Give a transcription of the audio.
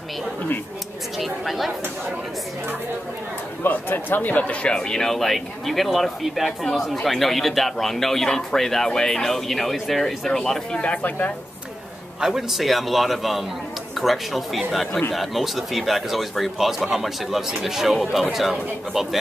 Me. It's changed my life in a lot of ways. Well, tell me about the show. You know, like, do you get a lot of feedback from Muslims going, no, you did that wrong. No, you don't pray that way. No, you know, is there a lot of feedback like that? I wouldn't say I'm a lot of correctional feedback like that. Most of the feedback is always very positive about how much they love seeing a show about them.